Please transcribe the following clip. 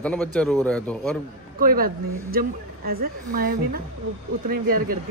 ना बच्चा रो रहा है तो। और कोई बात नहीं, जब ऐसे माया भी ना वो उतना ही प्यार करती।